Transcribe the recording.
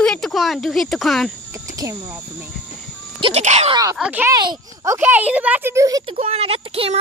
Hit the quan, do hit the quan. Get the camera off of me. Get the camera off of me. Okay, he's about to do hit the quan. I got the camera.